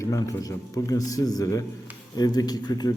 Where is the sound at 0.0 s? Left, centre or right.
Centre.